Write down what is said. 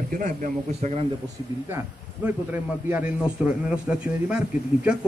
Perché noi abbiamo questa grande possibilità. Noi potremmo avviare le nostre azioni di marketing già con